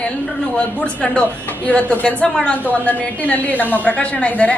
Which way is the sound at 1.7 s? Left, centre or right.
Left.